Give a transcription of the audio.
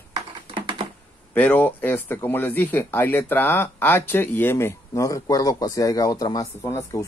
Pero, como les dije, hay letra A, H y M. No recuerdo si haya otra más. Son las que